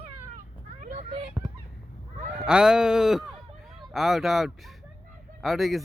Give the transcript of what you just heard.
Out out out হয়ে গেছে।